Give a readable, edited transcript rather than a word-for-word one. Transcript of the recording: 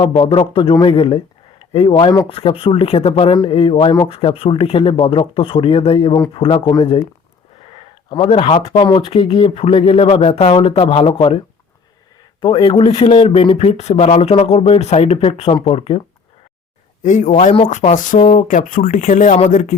বদরক্ত জমে গেলে এই ওয়াইমক্স ক্যাপসুলটি খেতে পারেন। এই ওয়াইমক্স ক্যাপসুলটি খেলে বদরক্ত সরিয়ে দেয় এবং ফুলা কমে যায়। আমাদের হাত পা মচকে গিয়ে ফুলে গেলে বা ব্যথা হলে তা ভালো করে। তো এগুলি ছিল এর বেনিফিটস। এবার আলোচনা করবো এর সাইড এফেক্ট সম্পর্কে। এই ওয়াইমক্স 500 ক্যাপসুলটি খেলে আমাদের কী